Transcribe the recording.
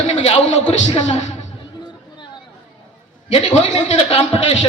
ನಿಮಗೆ ಯಾವ ನೌಕರಿ ಸಿಗಲ್ಲ. ಎಲ್ಲಿಗೆ ಹೋಗಿ ನಿಂತಿದೆ ಕಾಂಪಿಟೇಷನ್?